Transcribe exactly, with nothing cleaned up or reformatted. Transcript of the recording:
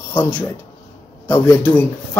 hundred that we are doing.